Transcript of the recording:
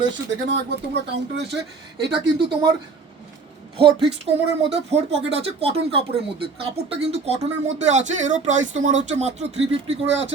এসে দেখে নাও একবার তোমরা কাউন্টারে এসে। এটা কিন্তু তোমার ফোর ফিক্সড কোমরের মধ্যে ফোর পকেট আছে, কটন কাপড়ের মধ্যে। কাপড়টা কিন্তু কটনের মধ্যে আছে। এরও প্রাইস তোমার হচ্ছে মাত্র 350 করে আছে।